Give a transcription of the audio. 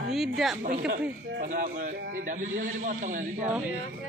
Tidak, ikat. Pas apa? Tidak, dia nggak dipotong nanti dia. Oh.